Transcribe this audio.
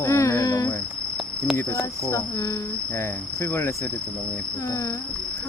오늘 너무 분위기도 좋고, 예, 풀벌레 소리도 너무 예쁘고.